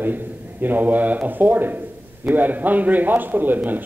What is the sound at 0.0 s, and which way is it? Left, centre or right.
A man's voice, right.